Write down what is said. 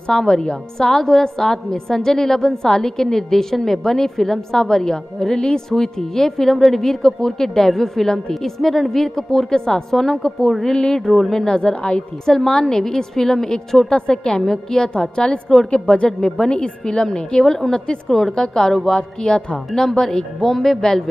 सांवरिया। साल 2007 में संजय लीला भंसाली के निर्देशन में बनी फिल्म सांवरिया रिलीज हुई थी। ये फिल्म रणबीर कपूर की डेब्यू फिल्म थी। इसमें रणबीर कपूर के साथ सोनम कपूर लीड रोल में नजर आई थी। सलमान ने भी इस फिल्म में एक छोटा सा कैमियो किया था। 40 करोड़ के बजट में बनी इस फिल्म ने केवल 29 करोड़ का कारोबार किया था। Number 1, Bombay velvet.